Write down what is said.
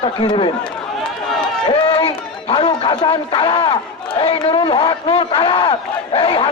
তাকিয়ে দেবেন। এই ফারুক হাসান কারা? এই নুরুল হক নূর কারা? এই।